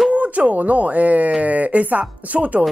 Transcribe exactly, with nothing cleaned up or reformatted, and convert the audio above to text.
小腸の、えー、餌、小腸。